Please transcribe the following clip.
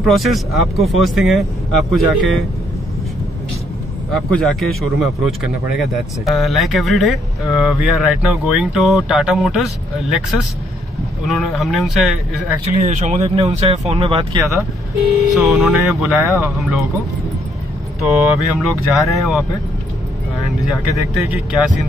Process आपको first thing है, आपको जाके शोरूम में अप्रोच करना पड़ेगा, that's it. Like every day we are right now going to Tata Motors Lexus. हमने उनसे एक्चुअली सोमदेव ने उनसे फ़ोन में बात किया था, सो उन्होंने बुलाया हम लोगों को, तो अभी हम लोग जा रहे हैं वहाँ पे एंड जाके देखते हैं कि क्या सीन।